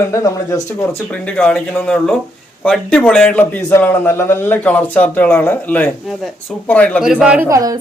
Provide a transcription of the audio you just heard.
നമ്മൾ ജസ്റ്റ് കുറച്ച് പ്രിന്റ് കാണിക്കണമെന്നേ ഉള്ളൂ. അപ്പൊ അടിപൊളിയായിട്ടുള്ള പീസുകളാണ്, നല്ല നല്ല കളർ ചാർട്ടുകളാണ് അല്ലേ? സൂപ്പർ ആയിട്ടുള്ള ഒരുപാട്.